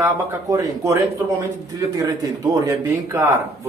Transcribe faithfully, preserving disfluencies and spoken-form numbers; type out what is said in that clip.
Acaba com a corrente. Corrente normalmente de trilha tem retentor e é bem cara.